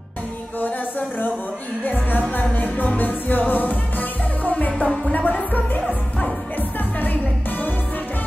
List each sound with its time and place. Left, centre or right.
0.6 s music: left